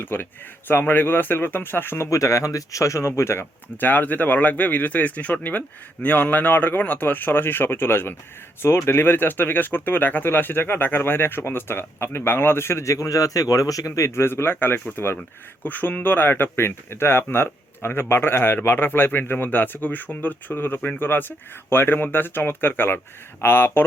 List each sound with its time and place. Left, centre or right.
0.0 s speech: left
2.0 s a man's voice: left
3.2 s speech: left
3.8 s speech: left
12.8 s a man's voice: left